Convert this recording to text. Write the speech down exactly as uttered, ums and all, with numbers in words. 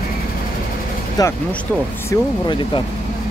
Так, ну что, все вроде как.